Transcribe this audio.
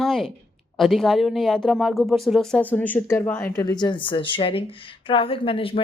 અધિકારીઓને યાત્રા માર્ગો પર સુરક્ષા સુનિશ્ચિત કરવા, intelligence sharing, traffic management.